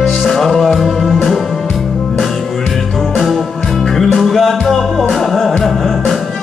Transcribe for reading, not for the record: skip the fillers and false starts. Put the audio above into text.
사랑 두고 님을 두고 그 누가 넘어가나.